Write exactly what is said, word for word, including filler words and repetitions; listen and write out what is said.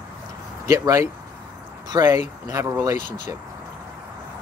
Get right, pray, and have a relationship.